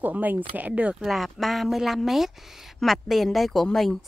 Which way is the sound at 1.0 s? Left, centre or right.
Centre.